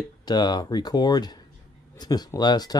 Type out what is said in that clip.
Record last time.